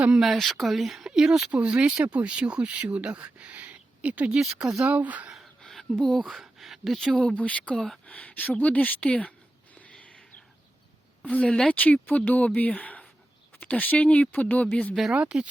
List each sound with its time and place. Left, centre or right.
0.1 s speech: centre
1.5 s speech: right
6.0 s speech: centre
7.1 s speech: centre
7.3 s speech: left
10.0 s a sound: left
11.2 s speech: left
15.1 s speech: right